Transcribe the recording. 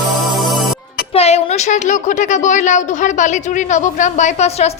প্রায় 59 লক্ষ টাকা ব্যয় লাউদোহার বালিজুড়ি নবগ্রাম বাইপাস রাস্তা।